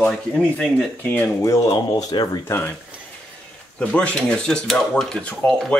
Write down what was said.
Like anything that can will almost every time. The bushing has just about worked its way.